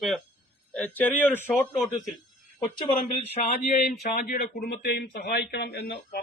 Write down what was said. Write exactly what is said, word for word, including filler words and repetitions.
പേർ ഏഹ് ചെറിയൊരു ഷോർട്ട് നോട്ടീസിൽ കൊച്ചുപറമ്പിൽ ഷാജിയെയും ഷാജിയുടെ കുടുംബത്തെയും സഹായിക്കണം എന്ന്.